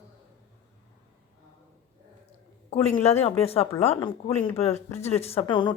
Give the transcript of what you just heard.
Cooling இல்லாதையும் அப்படியே சாப்பிட்லாம். நம்ம கூலிங் இப்போ ஃப்ரிட்ஜில் வச்சு சாப்பிட்டா இன்னும்.